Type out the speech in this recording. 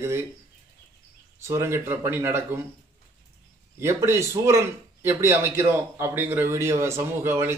சூரங்கட்டுற பணி நடக்கும். எப்படி சூரன் எப்படி அமைக்கிறோம் அப்படிங்கிற வீடியோவை சமூக வலை.